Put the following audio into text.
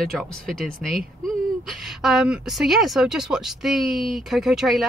Drops for Disney. So I've just watched the Coco trailer.